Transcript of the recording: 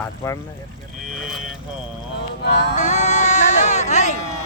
యెహోవా.